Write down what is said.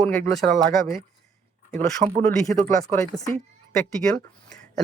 কোন গাইডগুলো সেটা লাগাবে, এগুলো সম্পূর্ণ লিখিত ক্লাস করাইতেছি, প্র্যাকটিক্যাল।